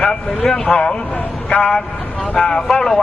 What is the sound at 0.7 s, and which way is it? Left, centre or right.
Speech, left.